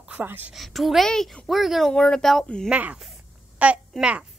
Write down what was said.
Crush. Today we're gonna learn about math. Math.